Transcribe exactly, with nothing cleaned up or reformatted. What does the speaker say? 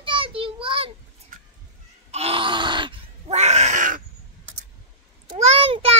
Daddy, one. One.